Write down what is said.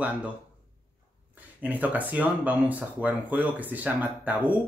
Jugando. En esta ocasión vamos a jugar un juego que se llama Tabú.